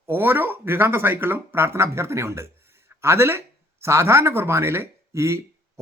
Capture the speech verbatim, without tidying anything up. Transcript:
ഓരോ ഗൃഹാന്ത സൈക്കിളിലും പ്രാർത്ഥനാ അഭ്യർത്ഥനയുണ്ട്. അതിൽ സാധാരണ കുർബാനയിൽ ഈ.